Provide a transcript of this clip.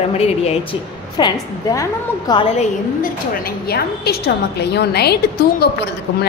Remedy ready ஆயிடுச்சு. Friends, தினமும் காலையில் எந்திரிச்ச உடனே எம்டி ஸ்டொமக்லையும் நைட்டு தூங்க போகிறதுக்கு முன்னாடி.